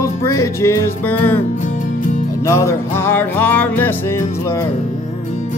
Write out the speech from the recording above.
Bridges burned, another hard, hard lessons learned.